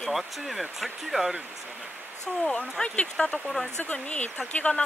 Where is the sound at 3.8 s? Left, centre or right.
Left.